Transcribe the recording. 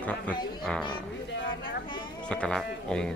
ก็ สักการะองค์